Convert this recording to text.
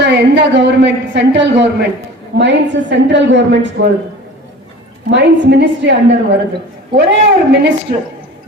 எந்த government? Central government. Mines central governments வருது, mines ministry under வருது. ஒரே ஒரு மினிஸ்டர்.